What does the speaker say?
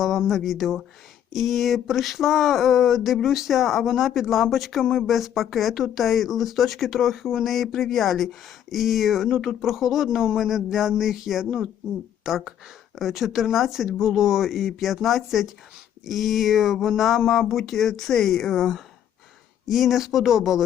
Вам на відео. І прийшла, дивлюся, а вона під лампочками без пакету, та й листочки трохи у неї прив'ялі. І ну, тут прохолодно у мене для них є, ну, так, 14 було і 15, і вона, мабуть, їй не сподобалось.